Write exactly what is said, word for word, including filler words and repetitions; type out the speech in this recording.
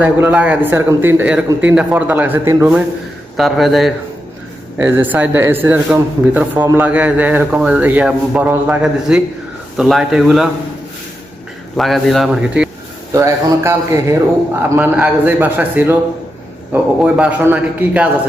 এগুলো লাগাই দিছে এরকম তিনটা, এরকম তিনটা পর্দা লাগাইছে তিন রুমে। তারপরে যে এই যে সাইডে এসি এরকম ভিতরে ফর্ম লাগাই যে এরকম ইয়া বড় লাগাই দিছি। তো লাইট এগুলা লাগা দিলাম আর কি, ঠিক। তো এখন কালকে হের মানে আগে যে বাসা ছিল ওই বাসা নাকি কি কাজ আছে।